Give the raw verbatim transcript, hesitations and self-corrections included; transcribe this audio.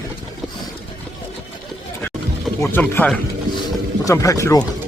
오 점 팔, 오 점 팔 킬로미터.